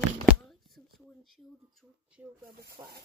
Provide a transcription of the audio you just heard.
Some Sword and Shield and Sword and Shield Rebel Clash.